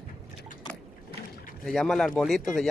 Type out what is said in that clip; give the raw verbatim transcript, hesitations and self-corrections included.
Se llama el arbolito, se llama.